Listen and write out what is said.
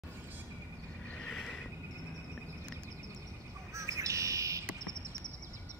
(no speech)